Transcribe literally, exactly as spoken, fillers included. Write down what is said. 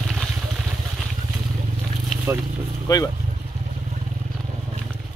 Sorry sorry. कोई बात।